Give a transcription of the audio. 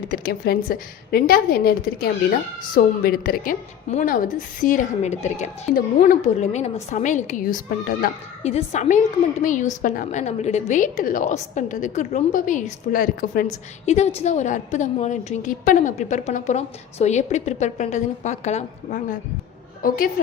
எடுத்திருக்கேன் ஃப்ரெண்ட்ஸ். ரெண்டாவது என்ன எடுத்திருக்கேன் அப்படின்னா சோம்பு எடுத்திருக்கேன். மூணாவது சீரகம் எடுத்திருக்கேன். இந்த மூணு பொருளுமே நம்ம சமையலுக்கு யூஸ் பண்ணுறது தான். இது சமையலுக்கு மட்டுமே யூஸ் பண்ணாமல் நம்மளோட வெயிட் லாஸ் பண்ணுறதுக்கு ரொம்பவே யூஸ்ஃபுல்லாக இருக்குது ஃப்ரெண்ட்ஸ். இதை வச்சு தான் ஒரு அற்புதமான ட்ரிங்க் இப்போ நம்ம ப்ரிப்பேர் பண்ண போகிறோம். ஸோ எப்படி ப்ரிப்பேர் பண்ணுறதுன்னு பார்க்கலாம் வாங்க. ஓகே.